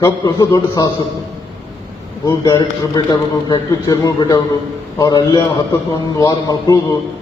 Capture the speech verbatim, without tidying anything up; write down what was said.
ಕಬ್ಬು ಕಳ್ಸೋ ದೊಡ್ಡ ಸಾಹಸ ಇತ್ತು. ಹೋಗಿ ಡೈರೆಕ್ಟರ್ ಭೇಟಿ ಆಗೋದು, ಫ್ಯಾಕ್ಟ್ರಿ ಚೇರ್ಮನ್ ಭೇಟಿ ಆಗೋದು, ಅವ್ರು ಅಲ್ಲೇ ಹತ್ತತ್ತು ಒಂದು ವಾರ ಮಲ್ಕೊಳ್ಳೋದು.